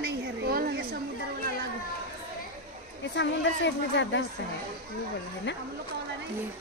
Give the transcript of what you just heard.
नहीं है रे, ये समुद्र वाला अलग है। ये समुद्र साइड में ज्यादा होता है, वो वाला है ना। हम लोग का वाला नहीं। ये।